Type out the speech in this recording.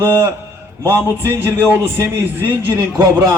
Mahmut Zincir ve oğlu Semih Zincir'in Kobra.